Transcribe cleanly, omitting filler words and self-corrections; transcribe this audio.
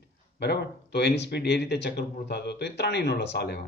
બરાબર? તો એની સ્પીડ એ રીતે ચક્કર પૂરું થતો, તો એ ત્રણેયનો લસા લેવાનો.